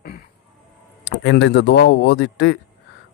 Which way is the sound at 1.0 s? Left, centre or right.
Left.